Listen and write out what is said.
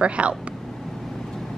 For help.